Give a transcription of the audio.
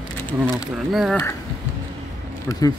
I don't know if they're in there. I can't.